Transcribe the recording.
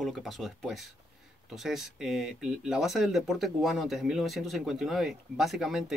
Lo que pasó después. Entonces, la base del deporte cubano antes de 1959 básicamente